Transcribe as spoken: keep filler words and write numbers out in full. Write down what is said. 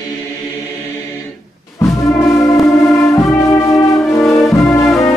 (no speech)